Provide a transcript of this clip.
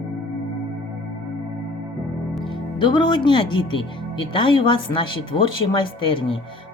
Доброго дня, діти! Вітаю вас в нашій творчій майстерні.